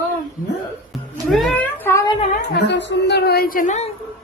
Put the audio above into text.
খাবে না, এত সুন্দর হয়েছে না।